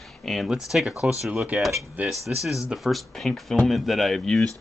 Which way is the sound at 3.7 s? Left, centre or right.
Centre.